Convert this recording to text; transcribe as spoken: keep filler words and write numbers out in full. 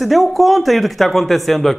Se deu conta aí do que está acontecendo aqui.